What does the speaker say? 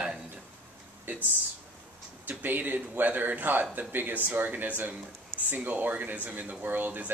And it's debated whether or not the biggest organism, single organism in the world is